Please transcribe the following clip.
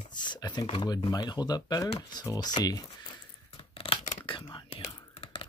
I think the wood might hold up better, so we'll see. Come on, you.